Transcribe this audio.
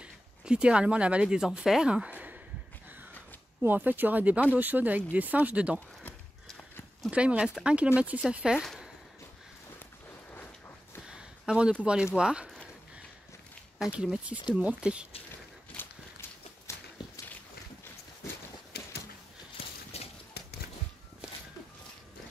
Littéralement la vallée des enfers, où en fait il y aura des bains d'eau chaude avec des singes dedans. Donc là il me reste 1,6 km à faire avant de pouvoir les voir. 1,6 km de montée.